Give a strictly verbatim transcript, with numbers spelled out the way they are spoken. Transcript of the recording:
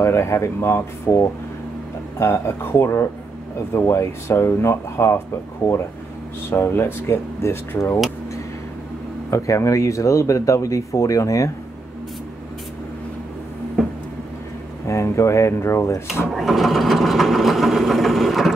I have it marked for uh, a quarter of the way, so not half but a quarter. So let's get this drilled. Okay, I'm gonna use a little bit of W D forty on here and go ahead and drill this.